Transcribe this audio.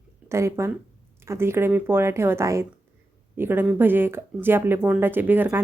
तरी पण आता इकडे मी पोळ्या ठेवत आहेत. इकडे मी भजे जे आपले बोंडाचे बिगर.